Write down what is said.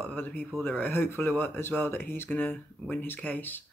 Of other people that are hopeful as well that he's going to win his case.